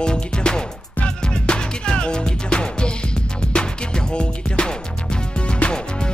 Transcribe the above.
Get the hole. Get the hole, get the hole. Get the hole, get the hole. Hole.